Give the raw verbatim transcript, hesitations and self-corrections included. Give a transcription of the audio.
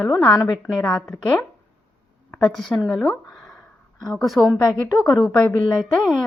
నానబెట్టినాయి రాత్రికే పచ్చిశనగలు, ఒక సోమ్ ప్యాకెట్, ఒక రూపాయి బిల్ అయితే.